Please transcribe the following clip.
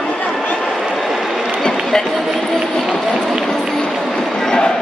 打球の行方にお気をつけください。